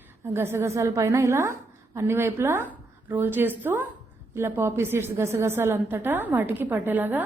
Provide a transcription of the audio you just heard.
గసగసాల పైన ఇలా అన్ని వైపులా రోల్ చేస్తూ ఇలా పాపీ సీడ్స్ గసగసాలు అంతటా వాటికి పట్టేలాగా.